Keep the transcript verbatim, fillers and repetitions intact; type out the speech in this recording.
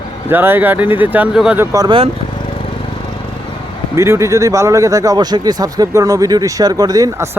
যারা এই গাড়িটি নিতে চান, যোগাযোগ করবেন। ভিডিওটি যদি ভালো লেগে থাকে, অবশ্যই একটি সাবস্ক্রাইব করুন ও ভিডিওটি শেয়ার করে দিন। আসসালাম।